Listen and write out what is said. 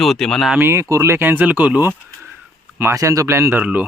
होते म्हणून आम्ही कुर्ले कॅन्सल करू, माशांचो प्लॅन धरलो.